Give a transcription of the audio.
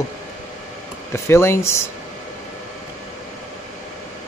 The fillings.